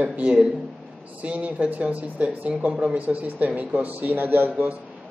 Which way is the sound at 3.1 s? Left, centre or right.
Right.